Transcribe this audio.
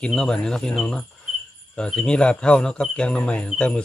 กินเนาะบัดนี้เนาะพี่น้องเนาะ ก็สิมีลาบเทาเนาะกับแกงหน่อไม้ตั้งแต่มื้อ